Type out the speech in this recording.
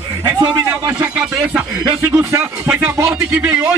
É só me abaixa a cabeça, eu sigo sã, pois a morte que vem hoje.